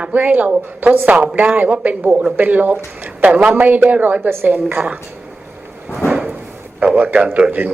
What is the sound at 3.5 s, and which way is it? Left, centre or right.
A woman's voice, right.